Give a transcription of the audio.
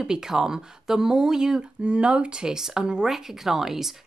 Become, the more you notice and recognize.